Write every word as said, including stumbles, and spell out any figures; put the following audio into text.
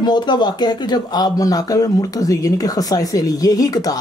मौत का वाक़या है कि जब आप मनाक़िब मुर्तज़ी यानी कि ख़साइस अली, यही किताब।